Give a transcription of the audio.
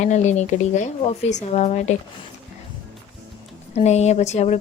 Finally નીકળી ગયા office આવવા માટે. અને અહીંયા પછી આપણે.